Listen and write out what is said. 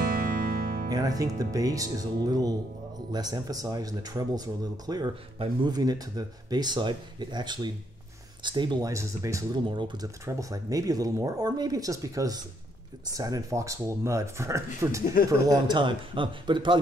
And I think the bass is a little less emphasized and the trebles are a little clearer. By moving it to the bass side, it actually stabilizes the bass a little more, opens up the treble side, maybe a little more, or maybe it's just because it sat in foxhole mud for a long time. But it probably